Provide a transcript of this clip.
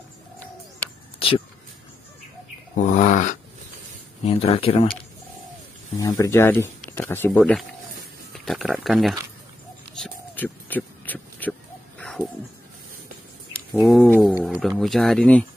Cip. Wah, ini yang terakhir, teman. Ini hampir jadi. Kita kasih baut ya. Kita keratkan ya. Cup, cup, cup, cup, cup. Udah mau jadi nih.